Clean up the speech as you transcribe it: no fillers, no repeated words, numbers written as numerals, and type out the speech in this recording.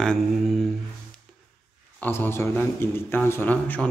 Asansörden indikten sonra şu an.